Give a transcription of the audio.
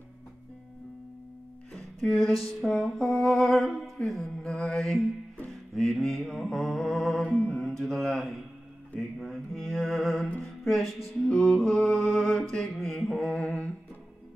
Through the storm, through the night, lead me on to the light. Take my hand, precious Lord, take me home.